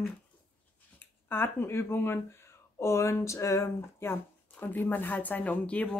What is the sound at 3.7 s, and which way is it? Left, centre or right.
Speech, left.